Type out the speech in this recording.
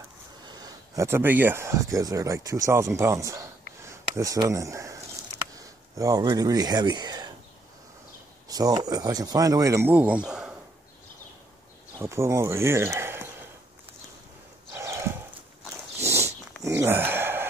That's a big if, because they're like 2,000 pounds. This one, and they're all really, really heavy. So if I can find a way to move them, I'll put them over here.